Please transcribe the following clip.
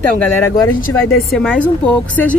Então, galera, agora a gente vai descer mais um pouco. Se a gente